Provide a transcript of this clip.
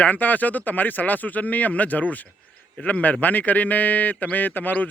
જાણતા હશો તો તમારી સલાહ સૂચનની અમને જરૂર છે. એટલે મહેરબાની કરીને તમે તમારું.